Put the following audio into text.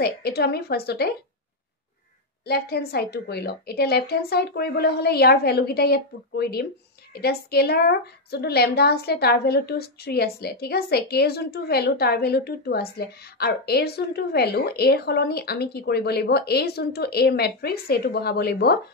এইটো আমি ফাৰ্ষ্টতে লেফ্ট হেণ্ড ছাইডটো কৰি লওঁ। এতিয়া left hand side কৰিবলৈ হ'লে ইয়াৰ ভেলুকেইটা ইয়াত পুট কৰি দিম। এতিয়া স্কেলাৰৰ যোনটো লেমডা আছিলে, তাৰ ভেলুটো 3 আছিলে, ঠিক আছে? কেৰ যোনটো ভেলু, তাৰ ভেলুটো 2 আছিলে। আৰু এৰ যোনটো ভেলু, এৰ সলনি আমি কি কৰিব লাগিব? এই যোনটো এৰ মেট্ৰিক্স, সেইটো বহাব লাগিব।